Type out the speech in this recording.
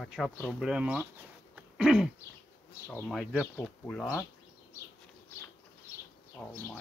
Acea problemă s-au mai depopulat, au mai